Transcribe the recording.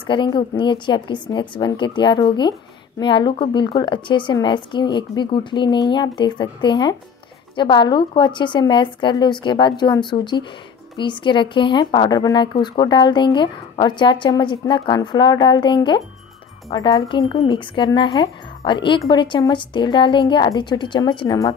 करेंगे उतनी अच्छी आपकी स्नैक्स बन के तैयार होगी। मैं आलू को बिल्कुल अच्छे से मैश की हूँ, एक भी गुठली नहीं है, आप देख सकते हैं। जब आलू को अच्छे से मैश कर ले उसके बाद जो हम सूजी पीस के रखे हैं पाउडर बना के उसको डाल देंगे और 4 चम्मच इतना कॉर्नफ्लावर डाल देंगे और डाल के इनको मिक्स करना है। और 1 बड़े चम्मच तेल डालेंगे, आधी छोटी चम्मच नमक।